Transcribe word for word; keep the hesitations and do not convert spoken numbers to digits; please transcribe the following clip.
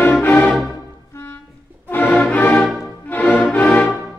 (no speech)